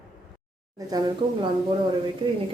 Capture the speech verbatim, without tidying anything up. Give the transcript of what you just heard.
இந்த சேனலுக்கு உங்களை அன்போடு வரவேற்கிறேன். இன்றைக்கி.